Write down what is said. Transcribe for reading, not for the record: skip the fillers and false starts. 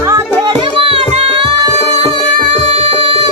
সাধের মালা।